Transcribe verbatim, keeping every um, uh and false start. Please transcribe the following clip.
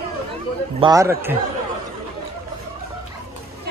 बाहर रखें।